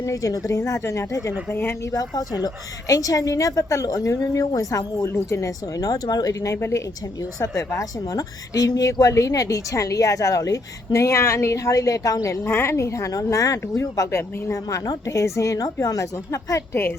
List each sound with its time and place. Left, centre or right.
0.0 s a woman's voice: left
1.5 s speech: left
1.9 s speech: left
2.8 s a woman's voice: left
5.0 s a woman's voice: left
12.5 s a woman's voice: left
14.2 s a woman's voice: left